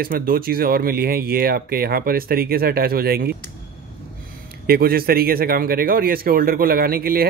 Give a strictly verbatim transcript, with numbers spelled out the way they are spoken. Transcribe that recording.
इसमें दो चीज़ें और मिली हैं, ये आपके यहाँ पर इस तरीके से अटैच हो जाएंगी, ये कुछ इस तरीके से काम करेगा और ये इसके होल्डर को लगाने के लिए है।